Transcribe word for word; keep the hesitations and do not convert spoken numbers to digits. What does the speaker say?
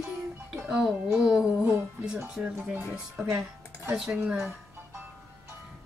Oh, whoa, this looks really dangerous. Okay, let's ring the.